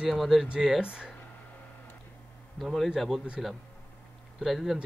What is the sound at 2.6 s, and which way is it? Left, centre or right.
Speech, centre.